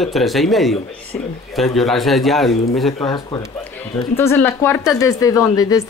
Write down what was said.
13 y medio. Sí. Entonces yo la sé ya, yo me sé todas esas cosas. Entonces, la cuarta, ¿desde dónde?